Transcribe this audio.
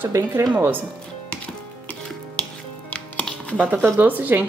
Bem cremosa. A batata doce, gente,